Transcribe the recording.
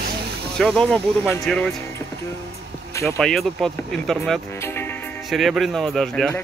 Все, дома буду монтировать. Все, поеду под интернет серебряного дождя.